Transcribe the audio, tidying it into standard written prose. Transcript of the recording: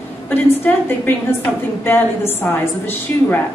But instead they bring her something barely the size of a shoe rack.